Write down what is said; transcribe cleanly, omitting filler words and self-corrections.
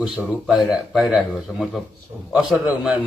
उसहरू पाइरहेको छ, मतलब असर।